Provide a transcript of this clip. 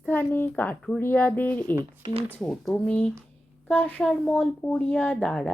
স্থানে কাঠুরিয়াদের একটি ছোট মেয়ে কাঁসার মল পরিয়া।